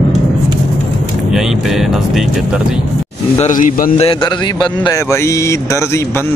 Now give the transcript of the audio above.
यहीं पे नज़दीक है दर्जी। दर्जी बंद है, दर्जी बंद है भाई, दर्जी बंद।